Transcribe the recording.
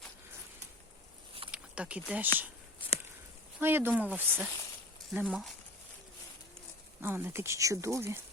Отак ідеш. А я думала, все, нема. А вони такі чудові.